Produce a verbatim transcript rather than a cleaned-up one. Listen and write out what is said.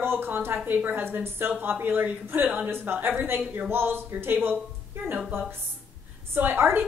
Contact paper has been so popular. You can put it on just about everything, your walls, your table, your notebooks. So I already